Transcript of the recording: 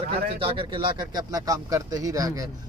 झारखंड से जाकर के ला करके अपना काम करते ही रह गए।